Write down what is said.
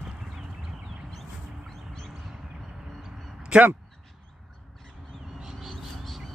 Come.